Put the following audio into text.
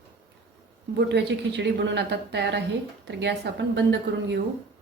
बोटव्याची खिचडी बनवून आता तयार आहे. तर गॅस आपण बंद करून घेऊ.